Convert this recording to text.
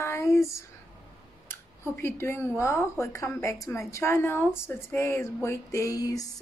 Guys, hope you're doing well. Welcome back to my channel. So today is Boity's